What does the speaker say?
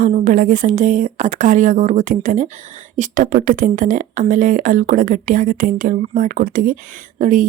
ಅವನು ಬೆಳಗ್ಗೆ ಸಂಜೆ ಅದು ಖಾಲಿ ಆಗೋವರೆಗೂ ತಿಂತಾನೆ, ಇಷ್ಟಪಟ್ಟು ತಿಂತಾನೆ. ಆಮೇಲೆ ಅಲ್ಲಿ ಕೂಡ ಗಟ್ಟಿ ಆಗುತ್ತೆ ಅಂತ ಹೇಳ್ಬಿಟ್ಟು ಮಾಡಿಕೊಡ್ತೀವಿ ನೋಡಿ.